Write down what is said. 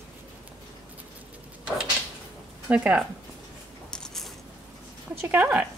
Look up. What you got?